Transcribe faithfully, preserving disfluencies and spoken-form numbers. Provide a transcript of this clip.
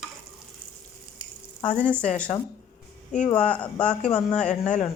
അതിനുശേഷം ഈ ബാക്കി വന്ന എണ്ണയിലുണ്ട്.